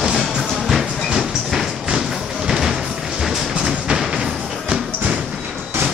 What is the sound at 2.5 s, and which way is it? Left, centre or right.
Music, centre.